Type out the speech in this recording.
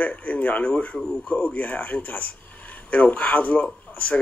In yani wuxu uu ka og yahay arrintaas inuu ka hadlo isaga.